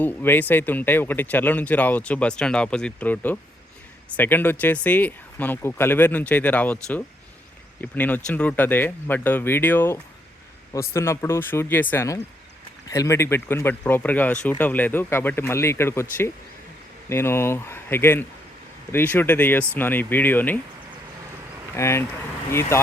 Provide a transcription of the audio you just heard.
వేస్ అయితే ఉంటాయి. ఒకటి చర్ల నుంచి రావచ్చు, bus stand opposite route. Second వచ్చేసి మనకు కలివేరు నుంచి అయితే రావచ్చు. ఇప్పుడు నేను వచ్చిన రూట్ అదే. బట్ వీడియో వస్తున్నప్పుడు షూట్ చేశాను హెల్మెట్కి పెట్టుకుని, బట్ ప్రాపర్గా షూట్ అవ్వలేదు. కాబట్టి మళ్ళీ ఇక్కడికి వచ్చి నేను అగైన్ రీషూట్ అయితే చేస్తున్నాను ఈ వీడియోని. అండ్ ఈ